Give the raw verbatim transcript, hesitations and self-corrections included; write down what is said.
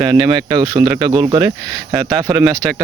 নেমে একটা সুন্দর একটা গোল করে। তারপরে ম্যাচটা একটা।